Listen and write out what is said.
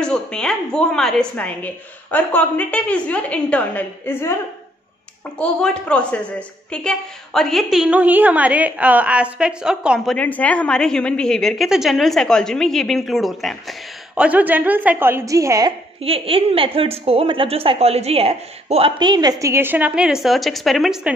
होते हैं वो हमारे इसमें आएंगे। और cognitive is your internal, is your covert processes, ठीक है। और ये तीनों ही हमारे एस्पेक्ट्स और कंपोनेंट्स हैं हमारे ह्यूमन बिहेवियर के, तो जनरल साइकोलॉजी में ये भी इंक्लूड होते हैं। और जो जनरल साइकोलॉजी है ये इन मेथड्स को, मतलब जो साइकोलॉजी है वो अपनी इन्वेस्टिगेशन, अपने रिसर्च एक्सपेरिमेंट्स।